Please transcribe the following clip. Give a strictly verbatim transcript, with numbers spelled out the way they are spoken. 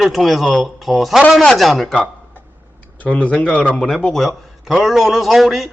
통해서 더 살아나지 않을까 저는 생각을 한번 해보고요. 결론은 서울이.